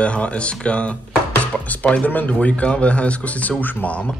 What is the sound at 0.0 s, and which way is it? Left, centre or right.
A man's voice, left.